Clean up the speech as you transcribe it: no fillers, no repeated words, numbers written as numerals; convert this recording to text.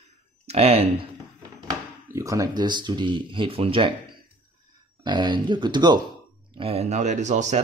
And you connect this to the headphone jack and you're good to go. And now that it's all set